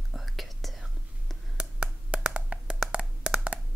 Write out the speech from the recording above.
Au cutter.